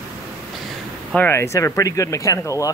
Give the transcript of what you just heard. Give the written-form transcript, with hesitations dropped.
Alright, I have a pretty good mechanical luck.